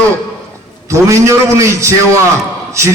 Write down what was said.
도민 여러분의 지혜와